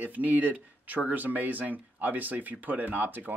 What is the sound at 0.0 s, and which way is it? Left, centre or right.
Speech, right.